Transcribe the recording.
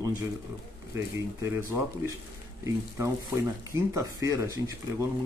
Onde eu preguei em Teresópolis. Então foi na quinta-feira, a gente pregou no